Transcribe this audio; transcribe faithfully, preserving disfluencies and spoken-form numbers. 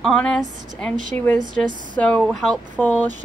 Honest, and she was just so helpful.